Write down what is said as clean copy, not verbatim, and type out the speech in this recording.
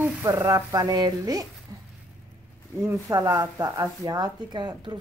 Super Rapanelli, insalata asiatica.